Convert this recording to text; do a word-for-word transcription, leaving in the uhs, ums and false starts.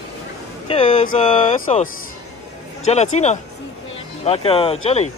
¿Qué es uh, esos? Gelatina? Like a jelly.